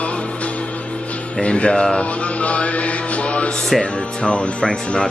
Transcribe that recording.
And setting the tone, Frank Sinatra.